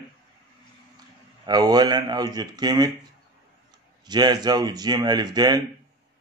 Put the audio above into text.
أولا أوجد قيمة جا زاوية ج أ د.